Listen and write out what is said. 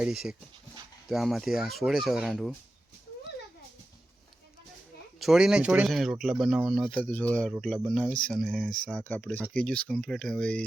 છે તો આમાંથી આ છોડે છે રાંધવું. છોડીને છોડીને રોટલા બનાવવાના હતા, તો જો આ રોટલા બનાવીશ અને શાક આપણે શાકી જ્યુસ કમ્પ્લીટ. હવે.